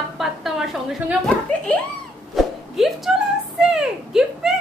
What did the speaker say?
পারতাম, আর সঙ্গে সঙ্গে আমার হাতে এই গিফট চলে আসছে, গিফট পেয়ে।